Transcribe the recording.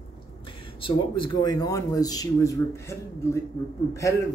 So what was going on was she was repetitively.